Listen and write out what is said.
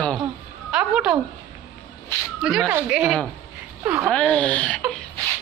आप उठाओ, मुझे उठाओगे? हाँ।